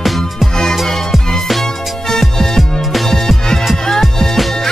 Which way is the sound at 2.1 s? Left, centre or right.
Centre.